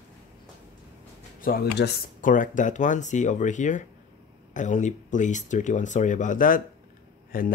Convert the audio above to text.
So I will just correct that one. See over here, I only placed 31, sorry about that. And